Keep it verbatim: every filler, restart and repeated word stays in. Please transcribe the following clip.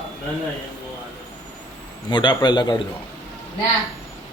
ના ના, એમ નો હાલે. મોઢા પર લગાડજો. ના.